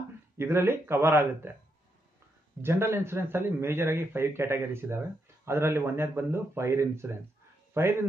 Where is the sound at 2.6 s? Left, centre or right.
Right.